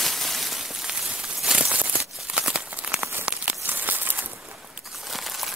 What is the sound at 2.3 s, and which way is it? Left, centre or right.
Crumpling, centre.